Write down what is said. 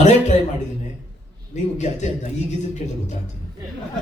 ನಾನೇ ಟ್ರೈ ಮಾಡಿದ್ದೀನಿ. ನೀವು ಅದೇ ಈ ಗೀತೆ ಕೇಳಿದ್ರೆ ಗೊತ್ತಾಗ್ತದೆ.